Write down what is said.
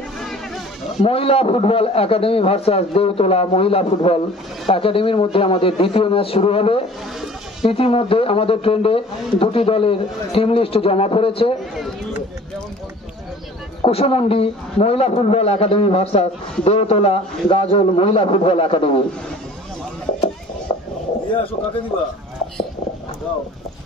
মহিলা football academy versus Deotala মহিলা football একাডেমির মধ্যে আমাদের দ্বিতীয় ম্যাচ শুরু হবে। ইতিমধ্যে আমাদের ট্রেন্ডে দুটি দলের টিম লিস্ট জমা পড়েছে। কুশমন্ডি মহিলা football academy versus Deotala Gazole মহিলা ফুটবল একাডেমি। কাকে দিবা?